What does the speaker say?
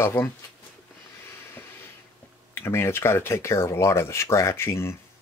Of them. I mean, it's got to take care of a lot of the scratching.